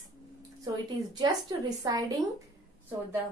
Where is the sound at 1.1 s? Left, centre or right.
Centre.